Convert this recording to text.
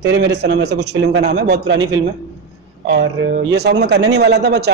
तेरे मेरे सनम ऐसा कुछ फिल्म का नाम है, बहुत पुरानी फिल्म है। और ये सॉन्ग मैं करने नहीं वाला था, बस।